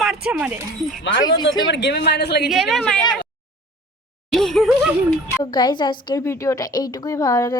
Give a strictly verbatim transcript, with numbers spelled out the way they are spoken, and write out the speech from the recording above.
মারছে আমারে? মারবো তো, তোমার গেমে মাইনাস লাগিয়েছি। গেমে মাইনাস। তো গাইজ, আজকের ভিডিওটা এইটুকুই। ভালো লাগে।